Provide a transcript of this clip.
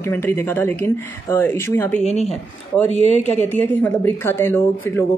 Documentary देखा था, लेकिन इशू यहाँ पे ये नहीं है। और ये क्या कहती है कि मतलब ब्रिक खाते हैं लोग, फिर लोगों।